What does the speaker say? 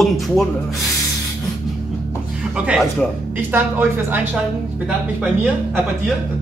Touren. Ne? Okay. Alles klar. Ich danke euch fürs Einschalten. Ich bedanke mich bei dir.